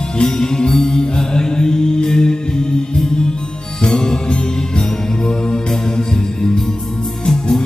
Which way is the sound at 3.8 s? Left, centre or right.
Centre.